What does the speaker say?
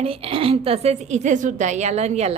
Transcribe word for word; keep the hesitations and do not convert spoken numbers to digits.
आणि तसेच इथे सुद्धा याला आणि याला.